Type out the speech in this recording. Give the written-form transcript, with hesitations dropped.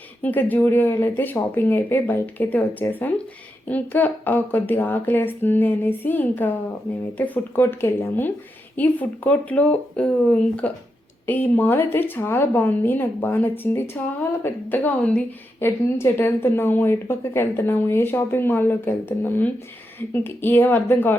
ఇంకా జూడియోలో అయితే షాపింగ్ అయిపోయి బయటకైతే వచ్చేసాం. ఇంకా కొద్దిగా ఆకలేస్తుంది అనేసి ఇంకా మేమైతే ఫుడ్ కోర్ట్కి వెళ్ళాము. ఈ ఫుడ్ కోర్ట్లో ఇంకా ఈ మాల్ అయితే చాలా బాగుంది, నాకు బాగా నచ్చింది. చాలా పెద్దగా ఉంది. ఎటు నుంచి ఎటు వెళ్తున్నాము, ఎటు పక్కకి వెళ్తున్నాము, ఏ షాపింగ్ మాల్లోకి వెళ్తున్నాము, ఇంక ఏం అర్థం కావట్లేదు.